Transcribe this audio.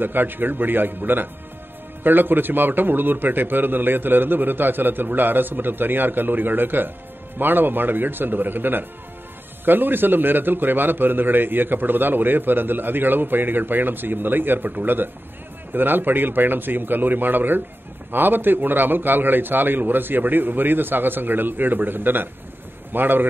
காட்சிகள் வெளியாகியுள்ளன. கள்ளக்குறிச்சி மாவட்டம் உளுந்தூர்பேட்டை பேருந்து நிலையத்திலிருந்து விருத்தாச்சலத்தில் உள்ள அரசு மற்றும் தனியார் கல்லூரிகளுக்கு மாணவ மாணவிகள் சென்று வருகின்றனர். கல்லூரி செல்லும் நேரத்தில் குறைவான பேருந்துகளே இயக்கப்படுவதால் ஒரே பேருந்தில் அதிக அளவு பயணிகள் பயணம் செய்யும் நிலை ஏற்பட்டுள்ளது. இதனால் படியில் பயணம் செய்யும் கல்லூரி மாணவர்கள் ஆபத்தை உணராமல் கால்களை சாலையில் உரசியபடி விபரீத சாகசங்களில் ஈடுபடுகின்றனர். மாணவர்கள்.